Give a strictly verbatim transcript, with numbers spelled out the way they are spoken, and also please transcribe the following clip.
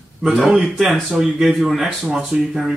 Yeah. But only ten, so you gave you an extra one so you can.